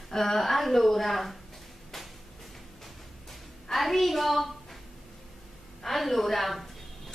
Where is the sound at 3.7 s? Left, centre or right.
Centre.